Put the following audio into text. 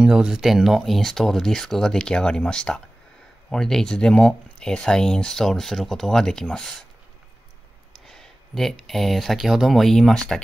Windows 10のインストールディスクが出来上がりました。これでいつでも再インストールすることができます。で、先ほども言いました。